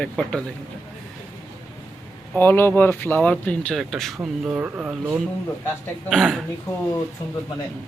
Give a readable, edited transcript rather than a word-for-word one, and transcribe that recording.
একবারটা দেখেন, all over flower প্রিন্টের একটা সুন্দর লোন। সুন্দর কাজটা একদম নিখুঁত সুন্দর, মানে।